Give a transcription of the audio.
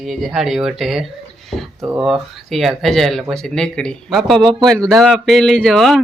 એ જે હાડી ઓટે તો તૈયાર થઈ જાય એટલે પછી નીકળી. બાપા બાપા, દવા પી લીજો હો.